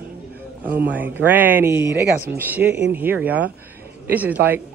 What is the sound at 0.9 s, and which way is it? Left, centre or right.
Speech, centre.